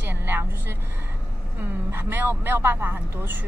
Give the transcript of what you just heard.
限量，就是没有办法很多去。